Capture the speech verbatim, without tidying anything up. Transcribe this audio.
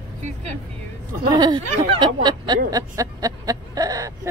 She's confused. Like, I want yours.